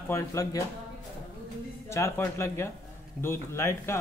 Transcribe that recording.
Point लग गया, 4 point लग गया, 2 लाइट का।